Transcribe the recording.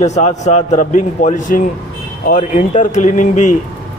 के साथ साथ रबिंग, पॉलिशिंग और इंटर क्लीनिंग भी।